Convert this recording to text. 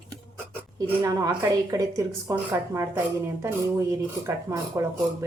ಇಲ್ಲಿ ನಾನು ಆ ಕಡೆ ಈ ಕಡೆ ತಿರುಗಿಸ್ಕೊಂಡು ಕಟ್ ಮಾಡ್ತಾ ಇದ್ದೀನಿ ಅಂತ ನೀವು ಈ ರೀತಿ ಕಟ್ ಮಾಡ್ಕೊಳಕ್ಕೆ ಹೋಗ್ಬೇಡಿ.